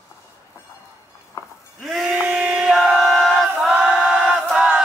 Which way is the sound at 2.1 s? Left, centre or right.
Centre.